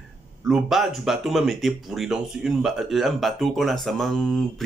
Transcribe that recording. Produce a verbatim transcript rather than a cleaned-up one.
Le bas du bateau même était pourri. Donc, c'est un bateau qu'on a seulement.